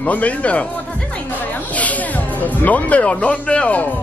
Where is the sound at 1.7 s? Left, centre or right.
Centre.